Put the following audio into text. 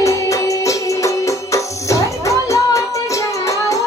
घर को लौट जाओ।